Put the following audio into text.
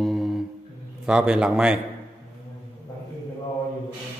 ม ฟ้าวเป็นหลังไม้ หลังอื่นก็รออยู่